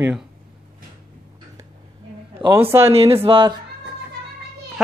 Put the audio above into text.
10 saniyeniz var.